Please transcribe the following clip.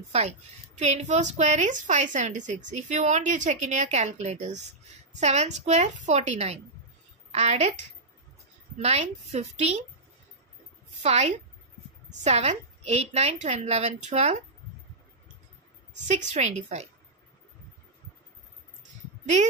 5. 24 square is 576. If you want, you check in your calculators. 7 square 49. Add it. 9, 15, 5, 7, 8, 9, 10, 11, 12, 625. This